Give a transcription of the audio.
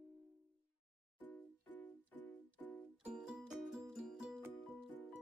(no speech)